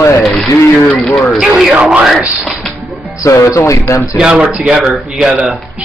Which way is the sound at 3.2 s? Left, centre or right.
Left.